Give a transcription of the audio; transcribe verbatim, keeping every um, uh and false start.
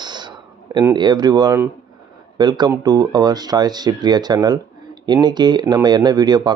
And everyone, welcome to our Star Sri Priya channel. இன்றைக்கி நம்ம என்ன வீடியோ பார்க்க